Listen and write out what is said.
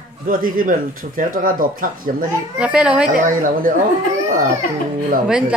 Duati khi mel thutthleng atanga dawp thlak thiam na hi. Rafael lo hei teh. Alai lo ani o a tu lo. Vawiin.